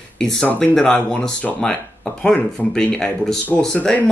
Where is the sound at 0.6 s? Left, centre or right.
Centre.